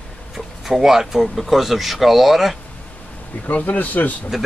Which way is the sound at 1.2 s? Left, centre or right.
Centre.